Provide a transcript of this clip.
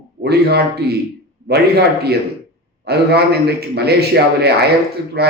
ஒளிகாட்டி வழிகாட்டியது. அதுதான் இன்றைக்கு மலேசியாவிலே 1900.